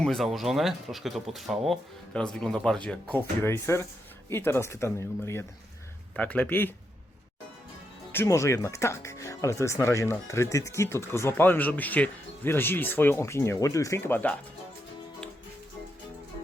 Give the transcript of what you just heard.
Gumy założone, troszkę to potrwało. Teraz wygląda bardziej jak Coffee Racer. I teraz pytanie numer 1. Tak lepiej? Czy może jednak tak? Ale to jest na razie na trytytki, to tylko złapałem, żebyście wyrazili swoją opinię. What do you think about that?